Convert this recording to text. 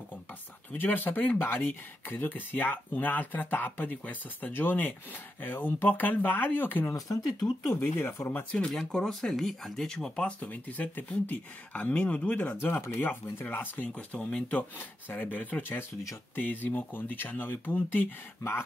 Compassato. Viceversa per il Bari, credo che sia un'altra tappa di questa stagione un po' calvario, che nonostante tutto vede la formazione biancorossa lì al decimo posto, 27 punti, a meno 2 dalla zona playoff, mentre l'Ascoli in questo momento sarebbe retrocesso, 18º con 19 punti, ma